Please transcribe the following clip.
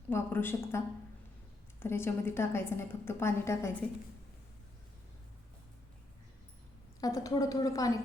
वापरू शकता. तर याच्यामध्ये टाकायचं नाही, फक्त पाणी टाकायचे. आता थोडं थोडं पाणी.